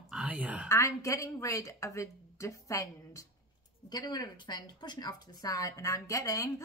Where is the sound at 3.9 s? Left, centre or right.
Left.